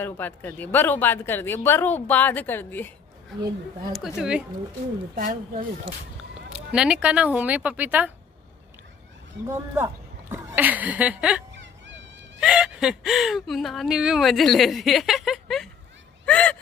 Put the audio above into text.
बर्बाद कर दिए, बर्बाद कर दिए, बर्बाद कर दिए। कुछ भी। ननी कना हूँ मैं पपीता। गंदा। नानी भी मजे ले रही है।